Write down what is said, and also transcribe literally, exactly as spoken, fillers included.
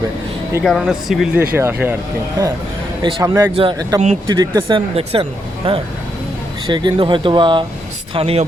এই কারণে সিভিল ড্রেসে আসে আর কি। হ্যাঁ, এই সামনে এক একটা মূর্তি দেখতেছেন, দেখছেন? হ্যাঁ, সে কিন্তু হয়তোবা স্থানীয়।